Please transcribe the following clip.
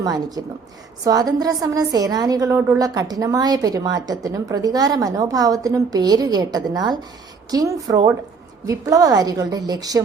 തീരുമാനിക്കുന്നു. സ്വാതന്ത്ര്യസമര സേനാനികളോടുള്ള കഠിനമായ പെരുമാറ്റത്തിനും പ്രതികാര മനോഭാവത്തിനും പേരുകേട്ടതിനാൽ കിങ് ഫ്രോഡ് വിപ്ലവകാരികളുടെ ലക്ഷ്യം.